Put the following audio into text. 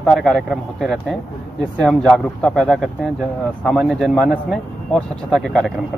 कार्यक्रम होते रहते हैं, जिससे हम जागरूकता पैदा करते हैं सामान्य जनमानस में और स्वच्छता के कार्यक्रम करते हैं।